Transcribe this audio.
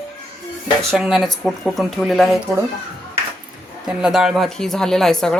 शेंगदाण्याचं कूट कुटून ठेवलेलं आहे थोडं. त्यांना डाळ भात ही झालेला आहे सगळा.